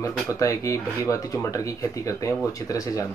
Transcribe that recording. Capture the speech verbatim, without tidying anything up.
मेरे को पता है कि भली भांति जो मटर की खेती करते हैं वो अच्छी तरह से जानते।